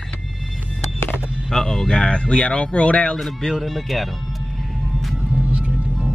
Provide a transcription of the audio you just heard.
Uh-oh, guys. We got Off-Road Al in the building. Look at him.